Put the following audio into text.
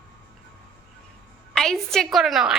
আইস check করে নাও।